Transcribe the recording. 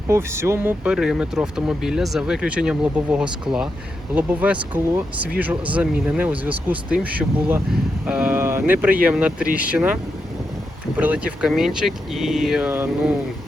По всьому периметру автомобіля, за виключенням лобового скла. Лобове скло свіжо замінене у зв'язку з тим, що була неприємна тріщина. Прилетів камінчик і ну,